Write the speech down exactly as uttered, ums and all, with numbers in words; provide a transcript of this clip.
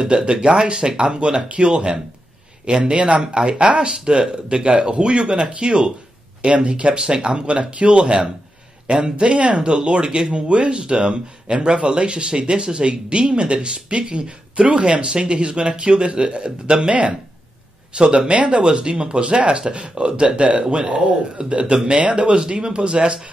The, the guy saying, "I'm going to kill him." And then I'm, I asked the, the guy, "Who are you going to kill?" And he kept saying, "I'm going to kill him." And then the Lord gave him wisdom and revelation, say this is a demon that is speaking through him, saying that he's going to kill the, the man. So the man that was demon possessed, uh, the, the, when, Oh. the, the man that was demon possessed.